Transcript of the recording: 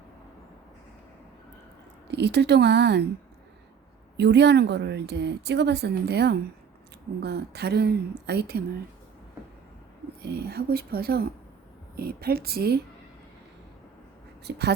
이틀 동안 요리하는 거를 이제 찍어봤었는데요. 뭔가 다른 아이템을 하고 싶어서 팔찌.